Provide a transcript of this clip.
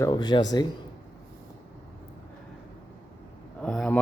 অফিসে আছি। আমার।